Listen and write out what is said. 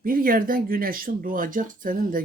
Bir yerden güneşin doğacak, senin de.